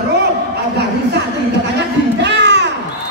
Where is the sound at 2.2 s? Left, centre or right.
Right.